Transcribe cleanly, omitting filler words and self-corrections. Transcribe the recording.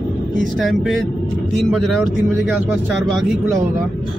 कि इस टाइम पे 3 बज रहा है और 3 बजे के आसपास चारबाग ही खुला होगा।